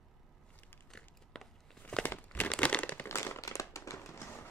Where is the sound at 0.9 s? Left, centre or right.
Centre.